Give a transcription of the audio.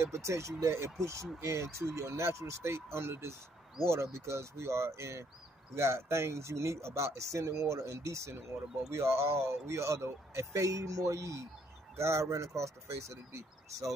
It protects you, that it puts you into your natural state under this water, because we got things unique about ascending water and descending water, but we are other Efei Moyi. God ran across the face of the deep. So.